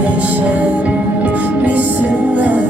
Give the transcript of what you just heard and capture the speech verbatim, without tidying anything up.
ฉันไม่สนเลย.